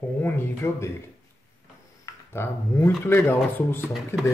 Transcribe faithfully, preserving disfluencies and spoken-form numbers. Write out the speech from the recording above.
Com o nível dele. Tá? Muito legal a solução que der.